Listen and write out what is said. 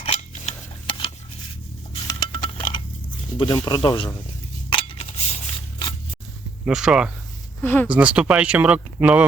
Будемо продовжувати. Ну що, з наступаючим новим.